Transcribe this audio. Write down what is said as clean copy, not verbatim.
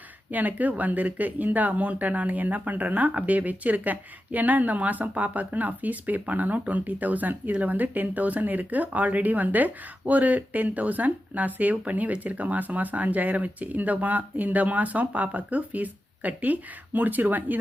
எனக்கு வந்திருக்கு. இந்த அமௌண்ட்டை நான் என்ன பண்ணுறேன்னா அப்படியே வச்சுருக்கேன். ஏன்னா இந்த மாதம் பாப்பாவுக்கு நான் ஃபீஸ் பே பண்ணணும் 20,000. இதில் வந்து 10,000 இருக்குது. ஆல்ரெடி வந்து ஒரு 10,000 நான் சேவ் பண்ணி வச்சுருக்கேன். மாதம் மாதம் 5,000 வச்சு இந்த மாதம் பாப்பாவுக்கு ஃபீஸ் கட்டி முடிச்சிருவேன். இது.